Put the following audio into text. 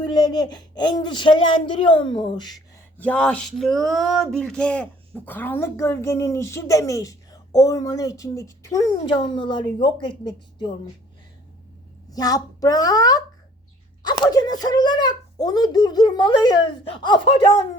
Tüyleri endişelendiriyormuş. Yaşlı bilge bu karanlık gölgenin işi demiş. Ormanı içindeki tüm canlıları yok etmek istiyormuş. Yaprak Afacan'a sarılarak onu durdurmalıyız. Afacan.